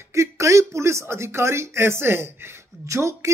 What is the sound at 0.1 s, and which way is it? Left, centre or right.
Speech, right.